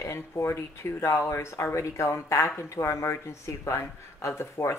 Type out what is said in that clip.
$42 already going back into our emergency fund of the